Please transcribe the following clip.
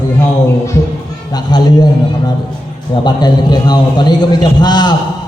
ที่เฮาทุกหลังคาเรือนนะครับนะเพื่อบ้านไกลเคียงเฮาตอนนี้ก็มีเจ้าภาพ